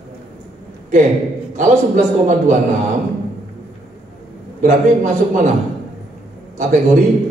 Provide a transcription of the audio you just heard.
Oke, kalau 11,26 berarti masuk mana? Kategori